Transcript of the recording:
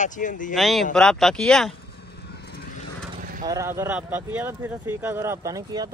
नहीं, राब्ता किया? और अगर राब्ता किया तो फिर ठीक है, अगर राब्ता नहीं किया तो।